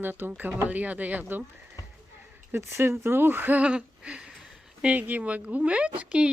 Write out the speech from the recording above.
Na tą kawaliadę jadą. Cenucha. Jakie ma gumeczki.